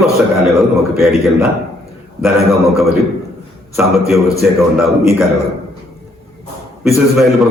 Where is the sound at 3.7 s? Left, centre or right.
Centre.